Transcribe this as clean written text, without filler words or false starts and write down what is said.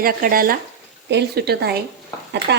कडाला तेल सुटत आहे. आता.